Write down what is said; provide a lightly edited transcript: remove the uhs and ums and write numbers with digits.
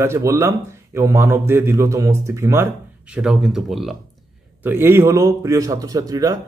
আছে বললাম, এবং মানবদেহের দীর্ঘতম অস্থি ফিমার, সেটাও কিন্তু বললাম। তো এই হলো প্রিয় ছাত্রছাত্রীরা।